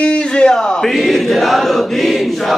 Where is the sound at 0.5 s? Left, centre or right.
Centre.